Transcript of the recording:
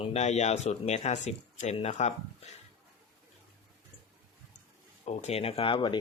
ได้ยาวสุด1.50 เมตรนะครับ โอเคนะครับสวัสดี